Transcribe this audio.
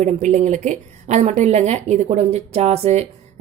பிள்ளைங்களுக்கு. அது மட்டும் இல்லைங்க, இது கூட வந்து சாஸு,